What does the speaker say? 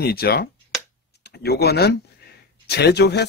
이죠. 요거는 제조.